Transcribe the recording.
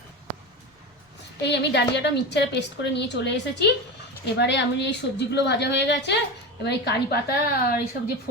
এই আমি ডালিয়াটা মিক্সচারে পেস্ট করে নিয়ে চলে এসেছি। এবারে আমি এই সবজিগুলো ভাজা হয়ে গেছে। এবার এই কারি পাতা আর এইসব যে।